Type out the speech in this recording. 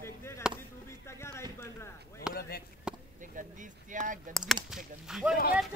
ते गंदीच त्या गंदीच ते गंदीच.